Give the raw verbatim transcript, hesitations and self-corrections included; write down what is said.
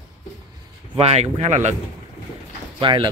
Vai cũng khá là lực, vai lực.